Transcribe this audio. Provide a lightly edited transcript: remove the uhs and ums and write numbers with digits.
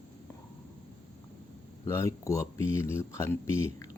100 กว่าปีหรือ 1,000 ปี